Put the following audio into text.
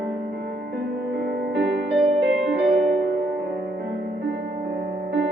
(no speech)